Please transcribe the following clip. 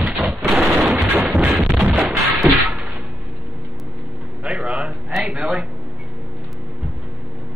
Hey, Ron. Hey, Billy.